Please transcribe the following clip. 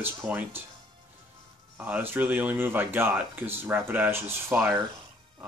This point. That's really the only move I got, because Rapidash is fire.